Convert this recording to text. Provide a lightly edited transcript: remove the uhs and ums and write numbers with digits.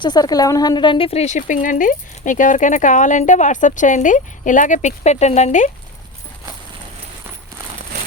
వచ్చేసరికి 1100 అండి, free shipping అండి. మీకు ఎవరికైనా కావాలంటే వాట్సాప్ చేయండి, ఇలాగే పిక్ పెట్టండి అండి.